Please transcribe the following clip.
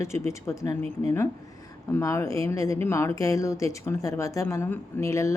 చూపించిపోతున్నాను మీకు నేను. ఏం లేదండి, మామిడికాయలు తెచ్చుకున్న తర్వాత మనం నీళ్ళల్లో.